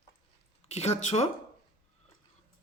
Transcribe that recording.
কি খাচ্ছ?